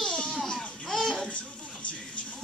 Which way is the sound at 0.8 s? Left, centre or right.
Centre.